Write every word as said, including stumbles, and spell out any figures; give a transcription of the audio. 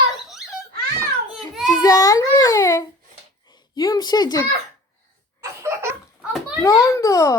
Güzel mi? Yumuşacık. Ne oldu?